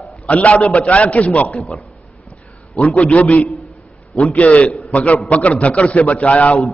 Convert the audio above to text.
अल्लाह ने बचाया किस मौके पर? उनको जो भी उनके पकड़ धकड़ से बचाया।